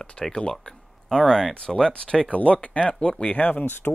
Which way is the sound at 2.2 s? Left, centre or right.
Left.